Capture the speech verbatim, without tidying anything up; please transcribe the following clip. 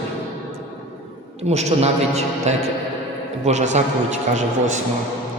Тому що навіть так як Божа заповідь каже восьма.